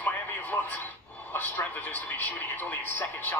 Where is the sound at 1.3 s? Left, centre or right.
Left.